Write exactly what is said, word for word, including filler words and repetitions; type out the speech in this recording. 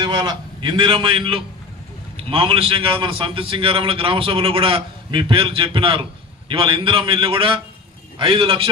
ఇవాళ ఇందిరమ్మ ఇండ్లు మామూలు విషయం కాదు. మన సమితి సింగారంలో గ్రామ సభలో కూడా మీ పేర్లు చెప్పినారు. ఇవాళ ఇందిరమ్మ ఇల్లు కూడా ఐదు లక్షలు.